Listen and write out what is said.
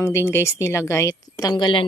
Din guys nilagay. Tanggalan.